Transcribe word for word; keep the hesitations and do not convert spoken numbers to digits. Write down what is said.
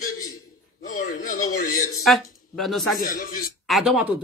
Baby, no worry, me I no worry yet. Eh, but no, Sage, I don't want to.